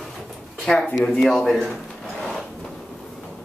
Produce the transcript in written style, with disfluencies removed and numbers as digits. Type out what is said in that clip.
Cab view of the elevator.